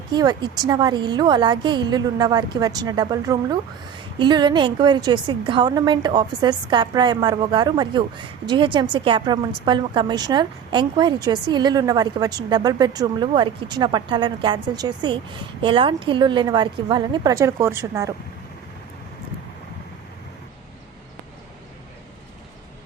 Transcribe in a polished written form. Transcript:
ఇచ్చిన వారి ఇల్లు, అలాగే ఇల్లులు ఉన్న వారికి వచ్చిన డబుల్ రూమ్లు ఇల్లులను ఎంక్వైరీ చేసి government officers Kapra MRO గారు మరియు GHMC Kapra municipal commissioner enquiry చేసి ఇల్లులు ఉన్న వారికి వచ్చిన డబుల్ బెడ్రూమ్లు వారికి ఇచ్చిన పట్టాలను క్యాన్సిల్ చేసి ఎలాంటి ఇల్లు లేని వారికి ఇవ్వాలని ప్రజలు కోరుచున్నారు.